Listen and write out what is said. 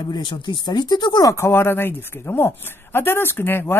ブレーションついてたりっていうところは変わらないんですけれども、新しくね、